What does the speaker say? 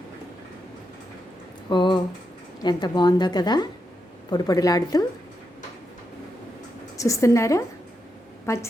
ఓ ఎంత బాగుందో కదా, పొడి పొడిలాడుతూ. చూస్తున్నారా? పచ్చి.